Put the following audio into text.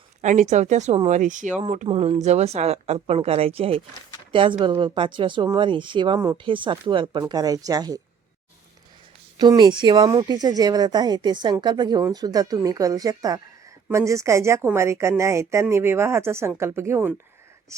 आणि चौथ्या सोमवारी शेवामूठ म्हणून जवस अर्पण करायचे आहे. त्याचबरोबर पाचव्या सोमवारी शेवामूठ हे सातू अर्पण करायचे आहे. तुम्ही शेवामुठीचं जे व्रत आहे ते संकल्प घेऊन सुद्धा तुम्ही करू शकता. म्हणजेच काय, ज्या कुमारी कन्या आहेत त्यांनी विवाहाचा संकल्प घेऊन.